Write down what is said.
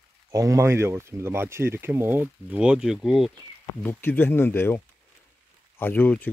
엉망이 되어버렸습니다. 마치 이렇게 뭐 누워지고 눕기도 했는데요. 아주 지금.